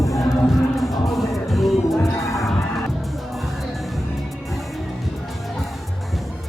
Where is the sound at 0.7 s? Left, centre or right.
Centre.